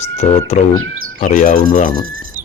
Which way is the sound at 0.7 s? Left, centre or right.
Right.